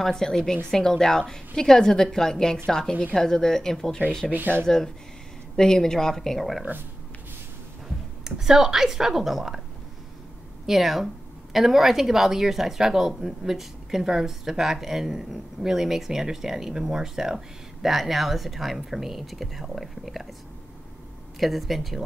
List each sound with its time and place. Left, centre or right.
0.0 s a woman's voice: centre
3.0 s speech: left
3.3 s a woman's voice: centre
4.3 s speech: right
4.6 s a woman's voice: centre
8.2 s speech: centre
10.7 s speech: centre
21.4 s speech: centre